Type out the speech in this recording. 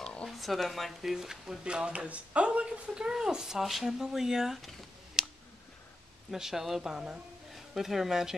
So then, like, these would be all his. Oh, look at the girls! Sasha and Malia. Michelle Obama with her matching.